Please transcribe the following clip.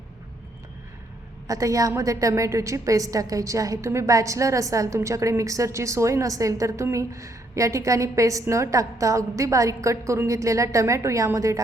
आता यामध्ये टमॅटोची पेस्ट टाकायची आहे. तुम्ही बॅचलर असाल, तुमच्याकडे मिक्सरची सोय नसेल तर तुम्ही या ठिकाणी पेस्ट न टाकता अगदी बारीक कट करून घेतलेला टमॅटो यामध्ये.